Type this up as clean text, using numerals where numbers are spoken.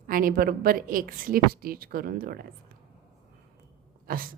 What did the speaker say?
आणि बरोबर एक स्लिप स्टिच करून जोडायचं असं.